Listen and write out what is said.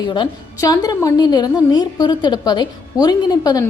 சந்திர மண்ணிலிருந்து நீர் பிரித்தெடுப்பதை ஒருங்கிணைப்பதன்.